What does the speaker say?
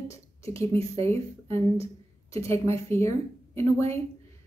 To keep me safe and to take my fear in a way.